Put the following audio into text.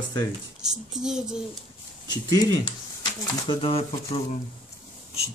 Поставить? 4. 4? Ну-ка давай попробуем.